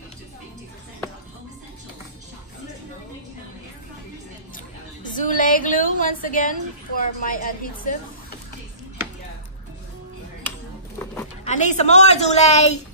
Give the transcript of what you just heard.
Zulay glue once again for my adhesive. I need some more Zulay.